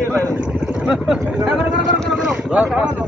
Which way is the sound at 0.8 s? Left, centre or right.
Centre.